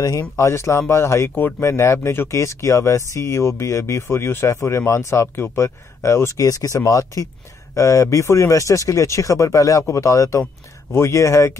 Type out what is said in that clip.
रहीम। आज Islamabad high court में नैब ने जो केस किया हुआ है CEO B4U Saifur Rahman साहब के ऊपर, उस केस की समाअत थी। B4 investors के लिए अच्छी खबर पहले आपको बता देता हूँ, वो ये है।